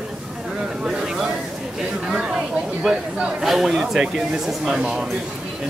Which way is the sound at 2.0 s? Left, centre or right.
Centre.